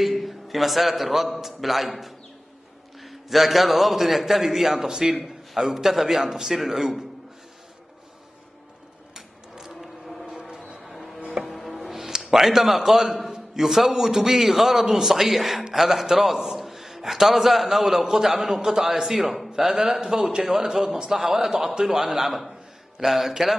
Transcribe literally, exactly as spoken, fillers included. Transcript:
في مسألة الرد بالعيب. ذاك هذا ضابط يكتفي به عن تفصيل أو يكتفى به عن تفصيل العيوب. وعندما قال يفوت به غرض صحيح، هذا احتراز، احترز أنه لو قطع منه قطعة يسيرة فهذا لا تفوت شيء ولا تفوت مصلحة ولا تعطله عن العمل. لا، الكلام.